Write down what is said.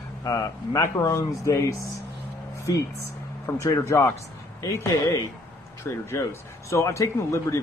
Macarons des Fetes from Trader Jocks, aka Trader Joe's. So I've taken the liberty of